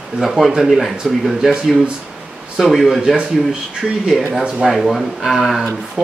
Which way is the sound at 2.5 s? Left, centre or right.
Centre.